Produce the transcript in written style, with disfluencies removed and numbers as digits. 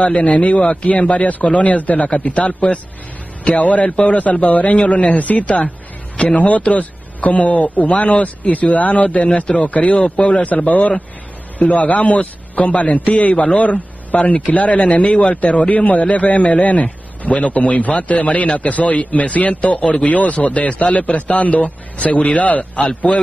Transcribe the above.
Al enemigo aquí en varias colonias de la capital, pues, que ahora el pueblo salvadoreño lo necesita, que nosotros como humanos y ciudadanos de nuestro querido pueblo de El Salvador lo hagamos con valentía y valor para aniquilar el enemigo, al terrorismo del FMLN. Bueno, como infante de marina que soy, me siento orgulloso de estarle prestando seguridad al pueblo.